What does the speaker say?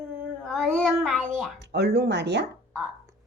얼른 말이야. 얼룩말이야?